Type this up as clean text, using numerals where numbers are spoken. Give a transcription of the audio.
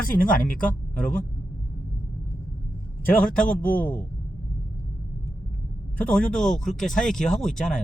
수 있는 거 아닙니까, 여러분? 제가 그렇다고 뭐 저도 어느 정도 그렇게 사회에 기여하고 있잖아요.